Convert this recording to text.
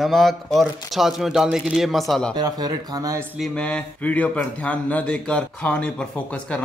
नमक और छाछ में डालने के लिए मसाला। मेरा फेवरेट खाना है, इसलिए मैं वीडियो पर ध्यान न देकर खाने पर फोकस कर रहा।